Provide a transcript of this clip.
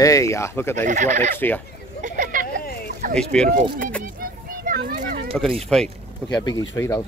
There you are. Look at that. He's right next to you. He's beautiful. Look at his feet. Look how big his feet are.